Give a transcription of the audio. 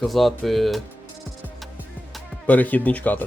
Сказати, перехідничка.